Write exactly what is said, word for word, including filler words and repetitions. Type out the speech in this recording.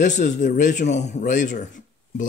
This is the original razor blade.